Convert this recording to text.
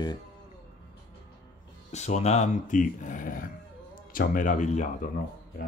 sonanti ci ha meravigliato, no?